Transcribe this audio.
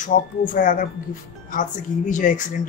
Shock proof है, अगर हाथ से गिर भी जाए एक्सीडेंट।